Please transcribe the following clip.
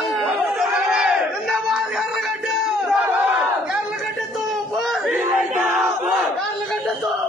జిందాబాద్ ఎర్రగడ్డ, ఎర్రగడ్డ తోపు, ఎర్రగడ్డ.